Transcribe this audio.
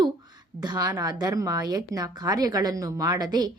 ದಾನ ಧರ್ಮ ಯಜ್ಞ ಕಾರ್ಯಗಳನ್ನು ಮಾಡದೆ.